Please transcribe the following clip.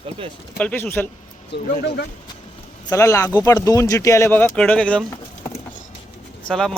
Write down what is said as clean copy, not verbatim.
कल्पेश उसल. चला, लागोपाठ दोन जिटी आले बघा, कडक एकदम. चला.